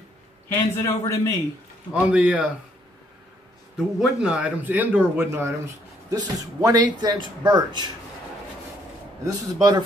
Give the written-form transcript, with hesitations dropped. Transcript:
Hands it over to me. On the wooden items, indoor wooden items, this is 1/8 inch birch. And this is a